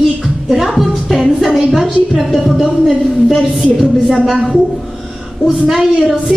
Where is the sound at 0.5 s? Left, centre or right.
Centre.